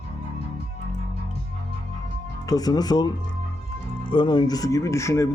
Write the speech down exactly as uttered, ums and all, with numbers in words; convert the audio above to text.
Tosun'u sol ön oyuncusu gibi düşünebilirsiniz.